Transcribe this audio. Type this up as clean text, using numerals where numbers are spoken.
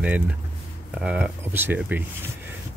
In. Obviously it'll be